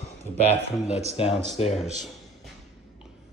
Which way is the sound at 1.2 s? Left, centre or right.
Left.